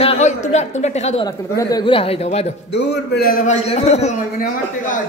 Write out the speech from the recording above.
ওই, তোমরা টেকা দেওয়া লাগতো না, তোমরা তো ঘুরে হারাই দাও, বাই দাও। দূর বেড়া ভাই, আমার টেকা।